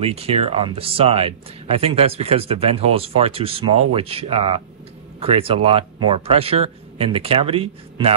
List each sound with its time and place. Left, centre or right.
0.0 s speech: centre